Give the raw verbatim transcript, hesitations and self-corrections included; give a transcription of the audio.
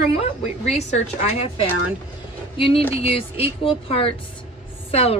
From what research I have found, you need to use equal parts celery.